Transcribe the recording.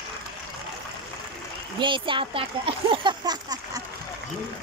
Гледай сега атака.